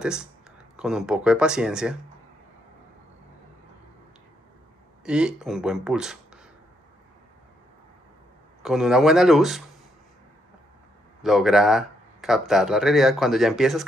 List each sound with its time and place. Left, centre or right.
0.0 s speech: centre
5.0 s speech: centre
8.6 s speech: centre
11.2 s speech: centre